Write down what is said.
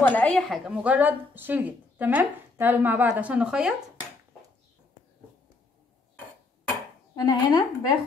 ولا اي حاجة، مجرد شريط. تمام، تعالوا مع بعض عشان نخيط. أنا هنا باخد.